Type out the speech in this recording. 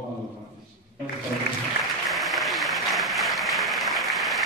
Anlatmaktır.